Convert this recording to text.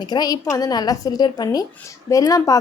நினைக்கிறேன். இப்போ வந்து நல்லா ஃபில்டர் பண்ணி வெல்லம்.